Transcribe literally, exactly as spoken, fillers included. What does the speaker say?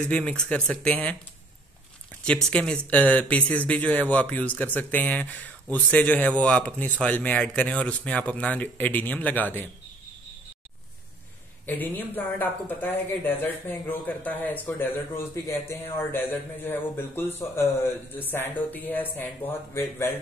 भी मिक्स कर सकते हैं। चिप्स के पीसेस भी जो है वो आप यूज़ कर सकते हैं, उससे जो है वो आप अपनी सॉइल में ऐड करें और उसमें आप अपना एडेनियम लगा दें। एडेनियम प्लांट आपको पता है कि डेजर्ट में ग्रो करता है, इसको डेजर्ट रोज भी कहते हैं। और डेजर्ट में जो है वो बिल्कुल जो सैंड होती है, सैंड बहुत वेल।